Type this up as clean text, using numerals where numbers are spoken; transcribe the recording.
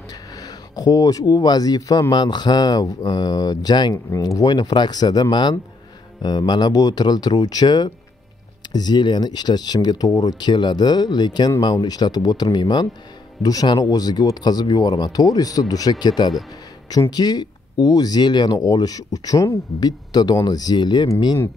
Xo'sh, u vazifa man, ha, jang воина fraksiyada man mana bu tiriltiruvchi зелья ni ishlatishimga to'g'ri keladi, lekin man uni ishlatib o'tirmayman. Душа ni o'ziga o'tkazib yuboraman. 400 ta душа ketadi. Chunki u зелья ni olish uchun bitta dona зелье 1000.